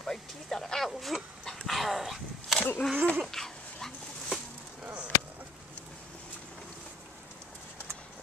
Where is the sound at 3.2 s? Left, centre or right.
Centre.